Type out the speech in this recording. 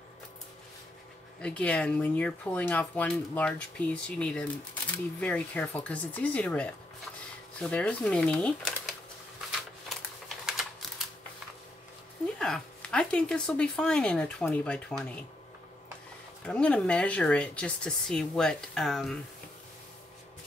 Again, when you're pulling off one large piece, you need to be very careful because it's easy to rip. So there's Minnie. Yeah, I think this will be fine in a 20 by 20. But I'm going to measure it just to see what